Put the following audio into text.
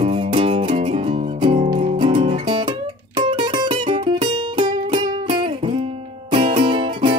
(no speech)